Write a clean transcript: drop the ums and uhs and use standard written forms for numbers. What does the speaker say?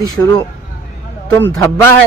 शुरू। तुम धब्बा है।